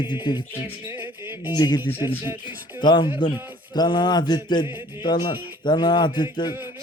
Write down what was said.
Gittim, gittim, gittim, gittim. Tanıdım, tanınan Hazretleri, tanınan Hazretleri.